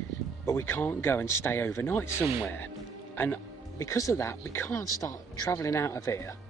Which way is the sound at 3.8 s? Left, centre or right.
Left.